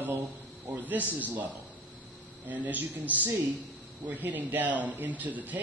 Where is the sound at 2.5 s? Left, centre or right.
Right.